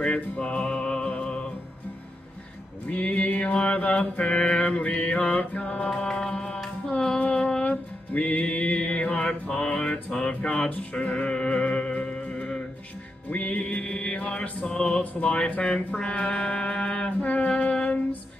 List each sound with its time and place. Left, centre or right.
0.0 s music: left
2.9 s music: left
3.5 s mantra: left
5.9 s music: centre
7.6 s music: left